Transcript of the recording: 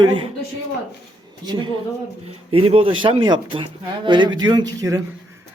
Burada şey var. Yeni bir oda var burada. Yeni bir oda sen mi yaptın? He, Öyle bir diyorsun ki Kerem.